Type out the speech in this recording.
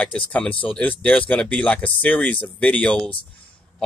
Like this coming. So there's going to be like a series of videos.